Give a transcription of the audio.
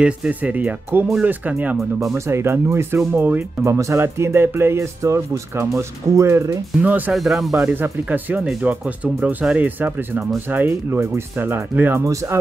Este sería, ¿cómo lo escaneamos? Nos vamos a ir a nuestro móvil, nos vamos a la tienda de Play Store, buscamos QR, nos saldrán varias aplicaciones. Yo acostumbro a usar esta, presionamos ahí, luego instalar. Le damos a